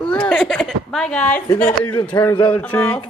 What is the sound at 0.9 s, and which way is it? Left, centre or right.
Speech, centre.